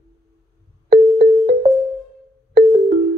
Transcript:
(no speech)